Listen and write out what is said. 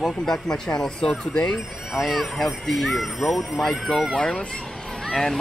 Welcome back to my channel. So today I have the Rode MicGo Wireless, and